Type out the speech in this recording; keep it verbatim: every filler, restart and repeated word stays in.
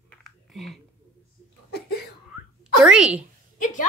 Three. Good job.